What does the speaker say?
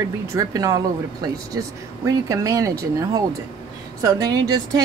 It'd be dripping all over the place. Just where you can manage it and hold it. So then you just take